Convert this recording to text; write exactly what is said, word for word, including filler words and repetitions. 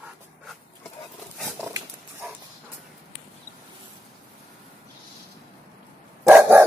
(no speech)